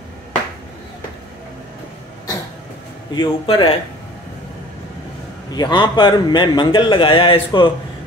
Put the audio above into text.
ये ऊपर है, यहाँ पर मैं मंगल लगाया है इसको।